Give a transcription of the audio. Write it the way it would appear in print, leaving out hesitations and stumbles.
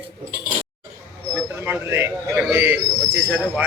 మిత్ర మండలి ఇక్కడికి వచ్చేసారు.